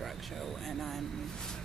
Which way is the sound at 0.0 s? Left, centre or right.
Centre.